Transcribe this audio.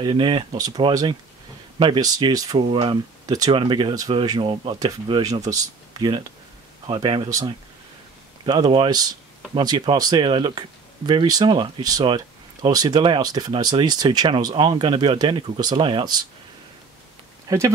In there, not surprising. Maybe it's used for the 200 megahertz version or a different version of this unit, high bandwidth or something. But otherwise, once you get past there, they look very similar each side. Obviously the layouts are different though, so these two channels aren't going to be identical because the layouts have different.